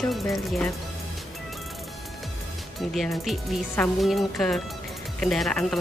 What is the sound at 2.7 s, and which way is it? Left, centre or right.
Speech, centre.